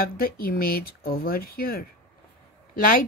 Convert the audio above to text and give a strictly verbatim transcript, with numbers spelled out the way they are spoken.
The image over here. Light.